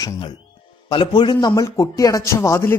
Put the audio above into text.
പലപ്പോഴും നമ്മൾ കൊട്ടിയടച്ച വാതിലുകൾ.